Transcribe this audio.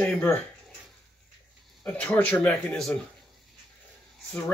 Chamber, a torture mechanism. It's the